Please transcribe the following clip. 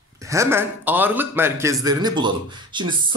Hemen ağırlık merkezlerini bulalım. Şimdi